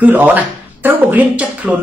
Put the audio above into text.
គឺល្អណាស់។ ត្រូវបង្រៀនចិត្តខ្លួន។